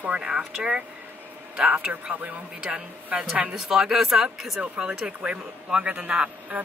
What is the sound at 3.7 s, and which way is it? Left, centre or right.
Speech, centre.